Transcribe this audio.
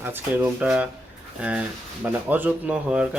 আজকে রুমটা মানে অযত্ন হওয়ার।